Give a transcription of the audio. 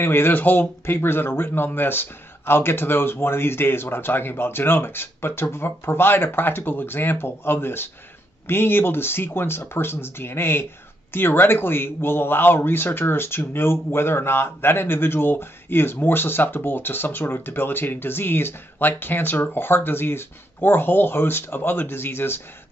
Anyway, there's whole papers that are written on this. I'll get to those one of these days when I'm talking about genomics. But to provide a practical example of this, being able to sequence a person's DNA theoretically will allow researchers to know whether or not that individual is more susceptible to some sort of debilitating disease like cancer or heart disease or a whole host of other diseases.